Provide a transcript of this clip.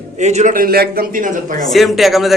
এই জোড়াটা নিলে একদম 3000 টাকা। সেম ট্যাগ আমরা।